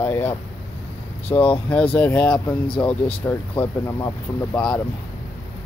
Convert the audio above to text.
Up. So as that happens, I'll just start clipping them up from the bottom.